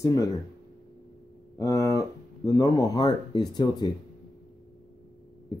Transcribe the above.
Similar. The normal heart is tilted.